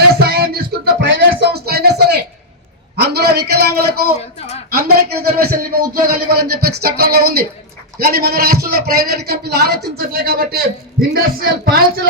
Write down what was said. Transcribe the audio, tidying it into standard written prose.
సాయం తీసుకుంటున్న ప్రైవేట్ సంస్థ అయినా సరే అందులో వికలాంగులకు అందరికీ రిజర్వేషన్లు ఉద్యోగాలు ఇవ్వాలని చెప్పేసి చట్టంలో ఉంది. కానీ మన రాష్ట్రంలో ప్రైవేట్ కంపెనీలు ఆలోచించట్లే కాబట్టి ఇండస్ట్రియల్ పాలసీలో.